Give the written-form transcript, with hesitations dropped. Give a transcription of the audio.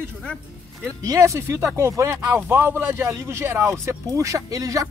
Né? E esse filtro acompanha a válvula de alívio geral. Você puxa, ele já